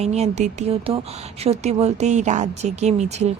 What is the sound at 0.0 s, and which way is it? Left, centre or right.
Speech, right.